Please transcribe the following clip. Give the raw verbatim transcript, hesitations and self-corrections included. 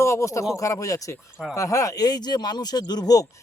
অবস্থা খুব খারাপ হয়ে যাচ্ছে। তা হ্যাঁ, এই যে মানুষের দুর্ভোগ।